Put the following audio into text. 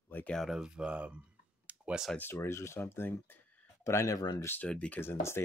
like out of West Side Stories or something. But I never understood because in the state